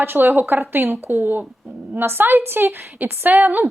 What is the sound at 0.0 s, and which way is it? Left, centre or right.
A woman's voice, right.